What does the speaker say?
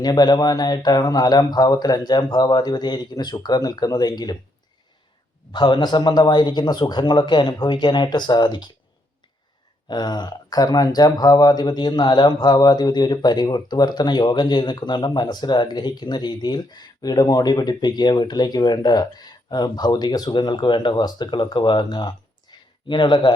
പുണ്യബലവാനായിട്ടാണ് നാലാം ഭാവത്തിൽ അഞ്ചാം ഭാവാധിപതിയായിരിക്കുന്ന ശുക്രൻ നിൽക്കുന്നതെങ്കിലും ഭവന സംബന്ധമായിരിക്കുന്ന സുഖങ്ങളൊക്കെ അനുഭവിക്കാനായിട്ട് സാധിക്കും. കാരണം അഞ്ചാം ഭാവാധിപതിയും നാലാം ഭാവാധിപതിയും ഒരു പരിവർത്തന യോഗം ചെയ്ത് നിൽക്കുന്നതുകൊണ്ട് മനസ്സിൽ ആഗ്രഹിക്കുന്ന രീതിയിൽ വീട് മോടി പിടിപ്പിക്കുക, വീട്ടിലേക്ക് വേണ്ട ഭൗതിക സുഖങ്ങൾക്ക് വേണ്ട വസ്തുക്കളൊക്കെ വാങ്ങുക, ഇങ്ങനെയുള്ള.